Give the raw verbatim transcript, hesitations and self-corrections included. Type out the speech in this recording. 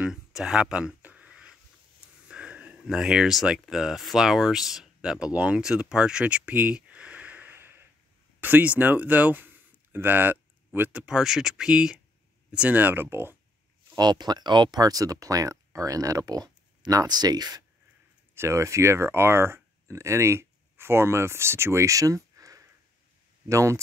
To happen. Now here's like the flowers that belong to the partridge pea. Please note though that with the partridge pea, it's inedible. All pl- all parts of the plant are inedible, not safe. So if you ever are in any form of situation, don't.